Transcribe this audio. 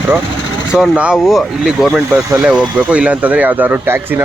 So ನಾವು ಇಲ್ಲಿ government ಬಸ್ಸಲ್ಲೇ ಹೋಗಬೇಕು, ಇಲ್ಲಾಂತಂದರೆ ಯಾವ್ದಾದ್ರು ಟ್ಯಾಕ್ಸಿನ.